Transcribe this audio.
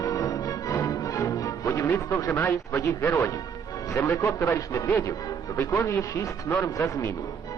Будівництво вже має своїх героїв. Землекоп товариш Медведєв виконує 6 норм за зміну.